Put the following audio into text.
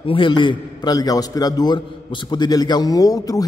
Um relé para ligar o aspirador, você poderia ligar um outro